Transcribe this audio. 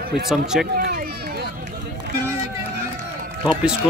With some check. Top score.